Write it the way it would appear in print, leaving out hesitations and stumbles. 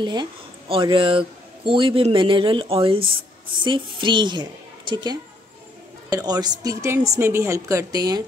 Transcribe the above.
है और कोई भी मिनरल ऑयल्स से फ्री है, ठीक है। और स्प्लिट एंड्स में भी हेल्प करते हैं।